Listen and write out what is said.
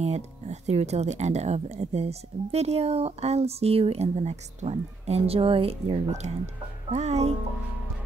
It through till the end of this video. I'll see you in the next one. Enjoy your weekend. Bye!